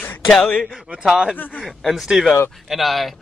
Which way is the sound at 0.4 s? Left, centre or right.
Centre.